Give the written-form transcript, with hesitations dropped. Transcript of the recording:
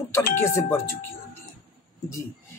तरीके से बढ़ चुकी होती है जी।